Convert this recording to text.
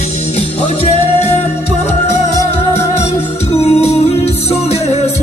어젯밤 꿈속에서.